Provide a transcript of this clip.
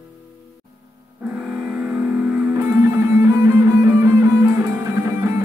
(no speech)